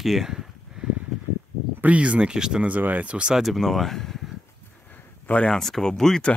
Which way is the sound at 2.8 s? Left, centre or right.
Right.